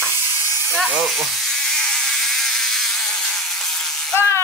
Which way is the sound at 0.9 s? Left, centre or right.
Centre.